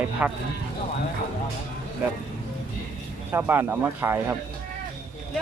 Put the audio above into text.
ผัก แบบ ชาวบ้านเอามาขายครับ